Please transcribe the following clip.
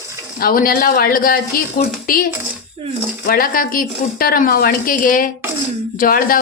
ಅವನ್ನೆಲ್ಲ ಒಳಗಾಕಿ ಕುಟ್ಟಿ, ಒಳಕಾಕಿ ಕುಟ್ಟರಮ್ಮ ಒಣಕೆಗೆ ಜೋಳದ.